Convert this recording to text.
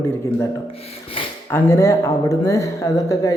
ഇരിക്കുന്നത് കേട്ടോ. അങ്ങനെ അവിടുന്ന് അതൊക്കെ.